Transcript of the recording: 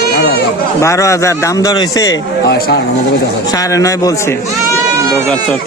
12,000। দাম দর হয়েছে? 9.5 বলছে। দোকান।